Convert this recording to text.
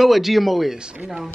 Know what GMO is? No.